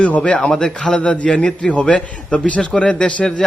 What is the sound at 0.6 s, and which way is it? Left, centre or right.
A man's voice, left.